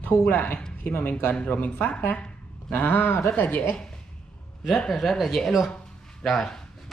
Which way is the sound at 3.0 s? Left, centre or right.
Left.